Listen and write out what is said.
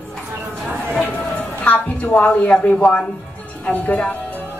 Happy Diwali, everyone, and good afternoon.